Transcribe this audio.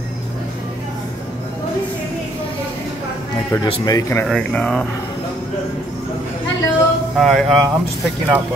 I think they're just making it right now. Hello. Hi, I'm just picking up.